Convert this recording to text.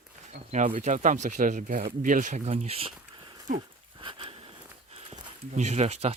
Miało być, ale tam coś leży bielszego niż reszta.